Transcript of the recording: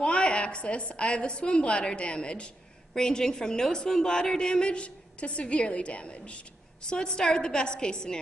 Y-axis, I have the swimbladder damage, ranging from no swimbladder damage to severely damaged. So let's start with the best case scenario.